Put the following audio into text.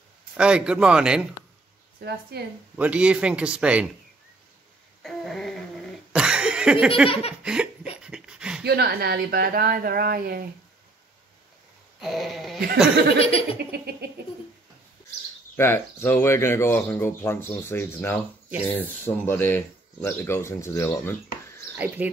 Hey, good morning. Sebastian. What do you think of Spain? You're not an early bird either, are you? Right, so we're going to go off and go plant some seeds now. Yes. Somebody let the goats into the allotment. I played.